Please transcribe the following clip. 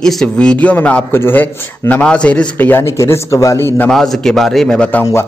इस वीडियो में मैं आपको जो है नमाज रिज़्क़ यानी कि रिज़्क़ वाली नमाज के बारे में बताऊंगा।